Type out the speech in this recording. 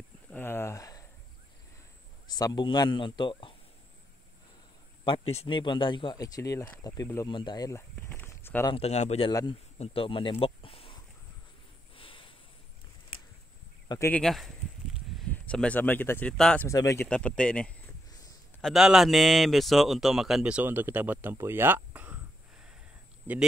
Sambungan untuk pipe di sini pun ada juga actually lah, tapi belum ada air lah. Sekarang tengah berjalan untuk menembok. Okey, geng ah. Sambil-sambil kita cerita, sambil-sambil kita petik ni. Adalah ni besok untuk makan besok untuk kita buat tempoyak. Jadi